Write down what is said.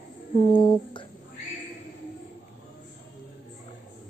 মুখ।